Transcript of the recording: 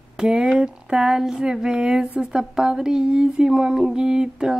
¿Qué tal se ve esto? Está padrísimo, amiguito.